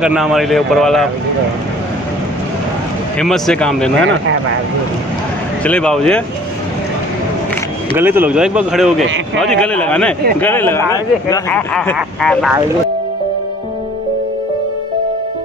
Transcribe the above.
करना हमारे लिए ऊपर वाला, हिम्मत से काम लेना है ना। चले बाबूजी गले तो लग जाओ एक बार खड़े हो गए बाबूजी, गले लगाने, गले लगाने।